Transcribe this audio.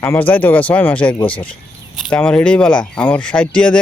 আমার যাইতো গা 6 মাসে 1 বছর। তা আমার হেডেই বালা, আমার 60 টিয়া দিয়ে।